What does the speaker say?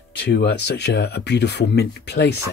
to such a beautiful mint playset.